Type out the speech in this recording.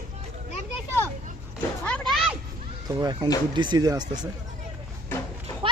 তো এখন গুড্ডি সিজন আসতেছে।